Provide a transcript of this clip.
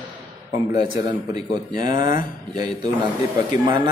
Pembelajaran berikutnya yaitu nanti bagaimana.